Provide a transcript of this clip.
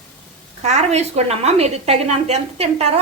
కారం వేసుకోండి అమ్మా, మీరు తగినంత ఎంత తింటారో.